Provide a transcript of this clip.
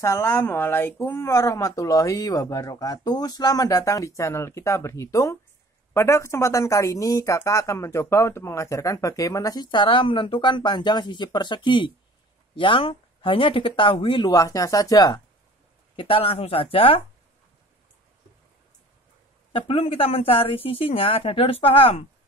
Assalamualaikum warahmatullahi wabarakatuh. Selamat datang di channel Kita Berhitung. Pada kesempatan kali ini kakak akan mencoba untuk mengajarkan bagaimana sih cara menentukan panjang sisi persegi yang hanya diketahui luasnya saja. Kita langsung saja. Sebelum kita mencari sisinya, ada harus paham.